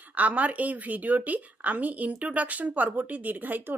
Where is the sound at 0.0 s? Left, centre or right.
Right.